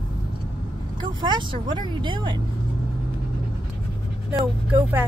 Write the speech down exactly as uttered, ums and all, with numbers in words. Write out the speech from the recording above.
Go faster. What are you doing? No, go faster.